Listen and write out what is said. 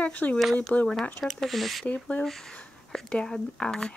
Actually really blue. We're not sure if they're going to stay blue. Her dad